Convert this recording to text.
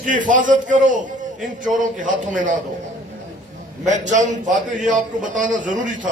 की हिफाजत करो, इन चोरों के हाथों में ना दो। मैं चंद बातें ये आपको बताना जरूरी था।